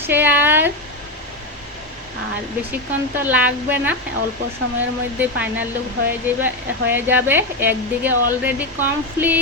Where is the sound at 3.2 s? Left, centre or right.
Centre.